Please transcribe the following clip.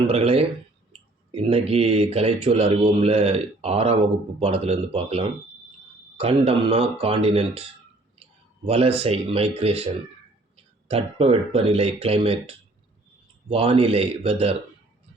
நண்பர்களே, இன்னைக்கு கலைச்சொல் அறிவோமில் ஆறாம் வகுப்பு பாடத்திலிருந்து பார்க்கலாம். கண்டம்னா காண்டினென்ட், வலசை மைக்ரேஷன், தட்பவெப்பநிலை கிளைமேட், வானிலை வெதர்.